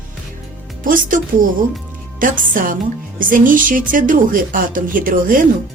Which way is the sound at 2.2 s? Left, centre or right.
Right.